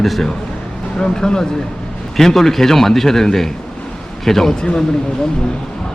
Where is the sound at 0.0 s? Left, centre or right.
Centre.